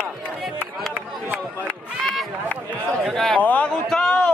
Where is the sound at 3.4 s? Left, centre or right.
Left.